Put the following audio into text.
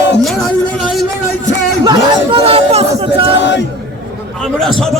লড়াই লড়াই লড়াই চাই। লড়াই করে বাঁচতে চাই। আমরা সবাই।